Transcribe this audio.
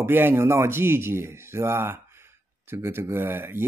别扭、闹唧唧，是吧？这个。